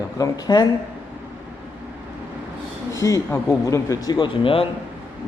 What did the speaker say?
그럼 can he 하고 물음표 찍어주면.